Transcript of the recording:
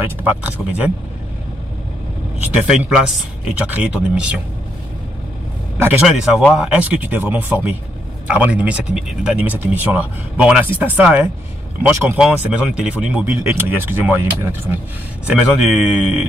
Tu n'étais pas actrice comédienne. Tu t'es fait une place et tu as créé ton émission. La question est de savoir, est-ce que tu t'es vraiment formé avant d'animer cette émission-là? Bon, on assiste à ça, hein. Moi, je comprends, ces maisons de téléphonie mobile, excusez-moi, ces maisons de